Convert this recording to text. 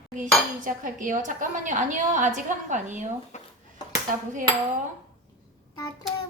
시작할게요. 잠깐만요. 아니요. 아직 하는 거 아니에요. 자, 보세요. 나.